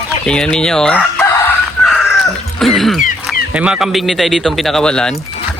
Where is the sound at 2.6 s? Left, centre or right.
Centre.